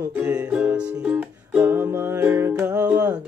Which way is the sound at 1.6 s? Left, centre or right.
Right.